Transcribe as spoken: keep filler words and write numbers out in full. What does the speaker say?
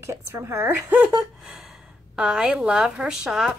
Kits from her. I love her shop.